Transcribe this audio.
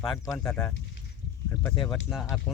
ભાગ પંચ હતા અને પછી વચના આ.